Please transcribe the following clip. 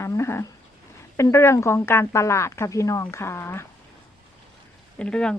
นะคะ เป็นเรื่องของการตลาดค่ะพี่น้องค่ะ เป็นเรื่อง